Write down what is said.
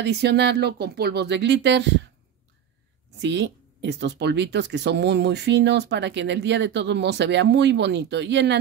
Adicionarlo con polvos de glitter, ¿sí? Estos polvitos que son muy muy finos para que en el día de todos modos se vea muy bonito. Y en la